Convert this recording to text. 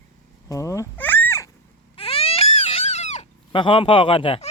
อ๋อ มาหอมพ่อก่อนเถอะ